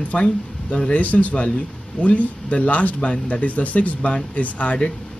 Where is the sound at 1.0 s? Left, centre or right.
Left.